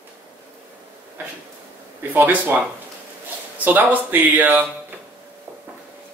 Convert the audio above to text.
Actually, before this one. So that was the